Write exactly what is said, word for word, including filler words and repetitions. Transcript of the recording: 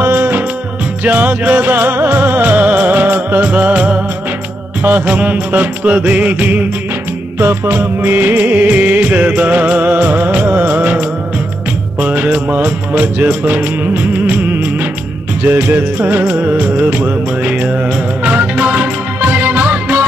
ജാഗ്രതാ തദാ അഹം തത്വദേഹി തപം ഏകദാ പരമാത്മജപം ജഗത്സർവമയ.